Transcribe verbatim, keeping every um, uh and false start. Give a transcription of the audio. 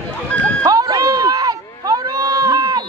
Hold on! Hold on!